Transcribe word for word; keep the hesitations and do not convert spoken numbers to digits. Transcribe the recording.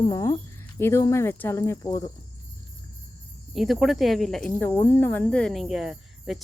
இதுவுமே வச்சாலுமே போதும். இது கூட தேவையில்லை. இந்த ஒன்று வந்து நீங்கள் வச்சு.